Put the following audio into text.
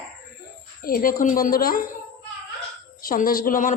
এই দেখুন বন্ধুরা, সন্দেশগুলো আমার।